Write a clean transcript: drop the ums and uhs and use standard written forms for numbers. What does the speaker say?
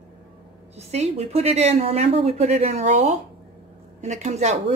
You see, we put it in, remember we put it in raw, and it comes out